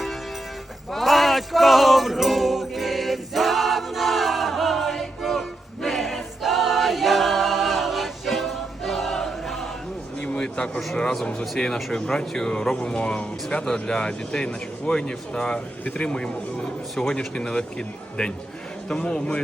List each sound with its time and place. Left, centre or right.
0.9 s music: centre
10.2 s a sound: left
11.5 s a man's voice: centre